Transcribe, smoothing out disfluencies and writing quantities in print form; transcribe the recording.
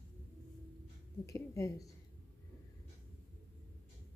देखिए ऐसे।